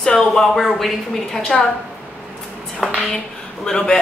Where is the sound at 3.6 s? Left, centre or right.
Centre.